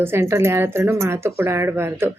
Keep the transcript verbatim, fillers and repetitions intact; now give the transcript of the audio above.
ಸೆಂಟ್ರಲ್ಲಿ ಯಾರ ಹತ್ರನೂ ಮಾತು ಕೂಡ ಆಡಬಾರ್ದು.